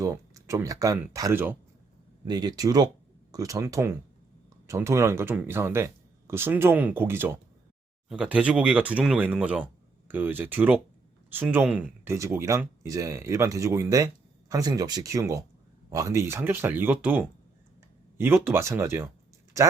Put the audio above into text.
좀 약간 다르죠. 근데 이게 듀록 그 전통이라니까 좀 이상한데 그 순종 고기죠. 그러니까 돼지고기가 두 종류가 있는 거죠. 그 이제 듀록 순종 돼지고기랑 이제 일반 돼지고기인데 항생제 없이 키운 거. 와, 근데 이 삼겹살 이것도 마찬가지예요.